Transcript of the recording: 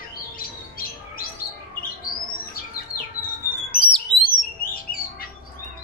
(no speech)